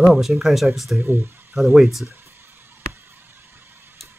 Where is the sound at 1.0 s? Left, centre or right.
Right.